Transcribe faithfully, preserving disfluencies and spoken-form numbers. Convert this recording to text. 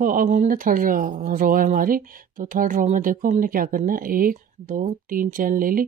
तो अब हमने थर्ड रो है हमारी, तो थर्ड रो में देखो हमने क्या करना है, एक दो तीन चैन ले ली।